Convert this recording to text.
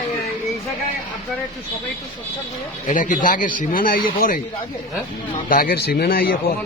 এই জায়গায় আপনারা একটু সবাই একটু সোচ্চার হয়ে। এটা কি দাগের সীমানা ইয়ে পরে? দাগের সীমানা ইয়ে পরে।